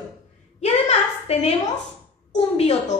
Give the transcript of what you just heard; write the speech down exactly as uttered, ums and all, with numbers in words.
Y además tenemos un biotopo.